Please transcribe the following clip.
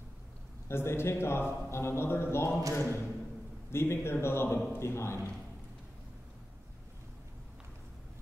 As they take off on another long journey, leaving their beloved behind.